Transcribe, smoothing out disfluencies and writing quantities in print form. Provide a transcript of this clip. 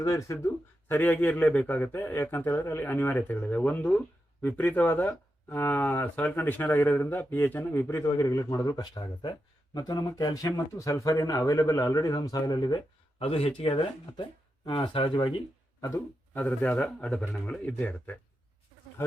ನಿರ್ಧರಿಸಿದ್ದು ಸರಿಯಾಗಿ ಇರಲೇಬೇಕಾಗುತ್ತೆ. ಯಾಕಂತ ಹೇಳಿದ್ರೆ ಅಲ್ಲಿ ಅನಿವಾರ್ಯತೆಗಳಿದೆ. ಒಂದು ವಿಪರೀತವಾದ ಸಾಯಿಲ್ ಕಂಡೀಷನರ್ ಆಗಿರೋದ್ರಿಂದ pH ಅನ್ನು ವಿಪರೀತವಾಗಿ ರೆಗ್ಯುಲೇಟ್ ಮಾಡೋದು ಕಷ್ಟ ಆಗುತ್ತೆ. ಮತ್ತು ನಮ್ಮ ಕ್ಯಾಲ್ಸಿಯಂ ಮತ್ತು ಸಲ್ಫರ್ ಏನು ಅವೈಲೇಬಲ್ ಆಲ್ರೆಡಿ ನಮ್ಮ ಸಾಯಿಲಲ್ಲಿದೆ, ಅದು ಹೆಚ್ಚಿಗೆ ಆದರೆ ಮತ್ತು ಸಹಜವಾಗಿ ಅದು ಅದರದ್ದೇ ಆದ ಅಡ್ಡ ಪರಿಣಾಮಗಳು ಇದ್ದೇ ಇರುತ್ತೆ.